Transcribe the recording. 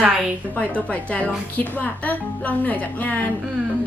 ใจ ปล่อยตัวปล่อยใจลองคิดว่า เออลองเหนื่อยจากงาน อืม